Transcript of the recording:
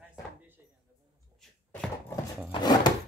85 ekanda.